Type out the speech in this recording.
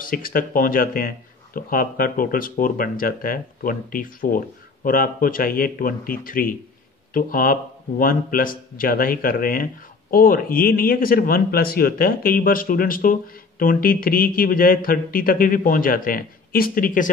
6 तक पहुंच जाते हैं तो आपका टोटल स्कोर बन जाता है 24 और आपको चाहिए 23, तो आप 1 प्लस ज़्यादा ही कर रहे हैं। और ये नहीं है कि सिर्फ 1 प्लस ही होता है, कई बार स्टूडेंट्स तो 23 की बजाय 30 तक भी पहुंच जाते हैं। इस तरीके से।